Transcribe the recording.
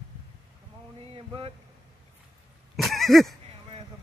Come on in, bud.